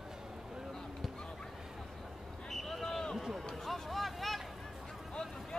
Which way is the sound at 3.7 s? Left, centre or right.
Centre.